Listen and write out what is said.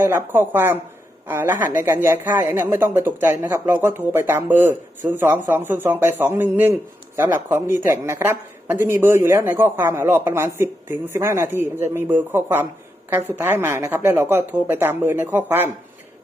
รับข้อความรหัสในการย้ายค่ายอันนี้ไม่ต้องไปตกใจนะครับ เราก็โทรไปตามเบอร์ 022028211สำหรับของ dtac นะครับ มันจะมีเบอร์อยู่แล้วในข้อความรอประมาณ 10 ถึง 15 นาที มันจะมีเบอร์ข้อความครั้งสุดท้ายมานะครับ แล้วเราก็โทรไปตามเบอร์ในข้อความ